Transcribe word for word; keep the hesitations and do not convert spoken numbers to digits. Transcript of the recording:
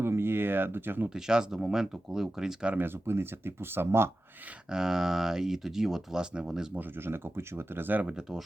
Є дотягнути час до моменту, коли українська армія зупиниться типу сама. Е, І тоді, от, власне, вони зможуть уже накопичувати резерви для того,